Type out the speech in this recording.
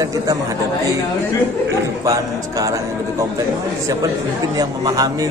Kita menghadapi kehidupan sekarang yang lebih kompleks, siapa pemimpin yang memahami.